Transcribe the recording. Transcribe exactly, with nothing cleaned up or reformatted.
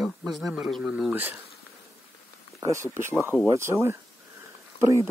Ми з ними розминулися. Кася пішла ховатися, але прийде.